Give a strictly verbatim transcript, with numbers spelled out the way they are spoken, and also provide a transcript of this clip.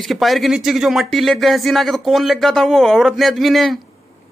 इसके पैर के नीचे की जो मट्टी ले गए हसीना के, तो कौन ले गया था वो? औरत ने, आदमी ने?